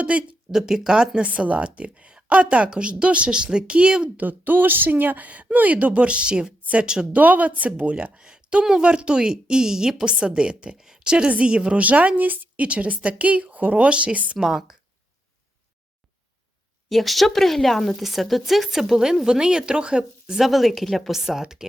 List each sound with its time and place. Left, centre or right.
0.0 s a woman's voice: right
0.5 s a woman's voice: centre
4.2 s speech: right; by 6.5 s centre
6.6 s a sound: right
6.8 s a woman's voice: centre
7.1 s a woman's voice: right
14.3 s a woman's voice: centre
16.9 s a woman's voice: centre
20.5 s a woman's voice: centre